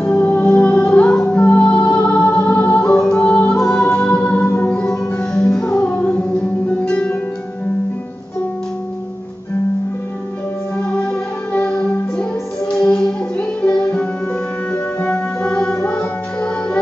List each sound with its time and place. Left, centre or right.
0.0 s music: left
2.9 s music: centre
10.8 s music: centre